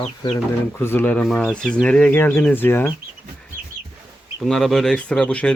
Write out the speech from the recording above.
Aferin benim kuzularıma. Siz nereye geldiniz ya? Bunlara böyle ekstra bu şey.